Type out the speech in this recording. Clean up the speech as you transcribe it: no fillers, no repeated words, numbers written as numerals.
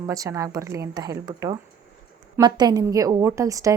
ತುಂಬ ಚೆನ್ನಾಗಿ ಬರಲಿ ಅಂತ ಹೇಳ್ಬಿಟ್ಟು. ಮತ್ತು ನಿಮಗೆ ಹೋಟೆಲ್ ಸ್ಟೈಲ್.